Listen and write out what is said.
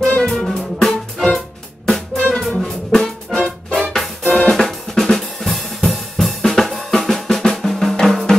(no speech)